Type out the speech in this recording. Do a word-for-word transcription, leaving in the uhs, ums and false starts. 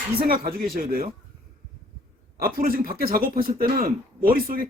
이 생각 가지고 계셔야 돼요. 앞으로 지금 밖에 작업하실 때는 머릿속에.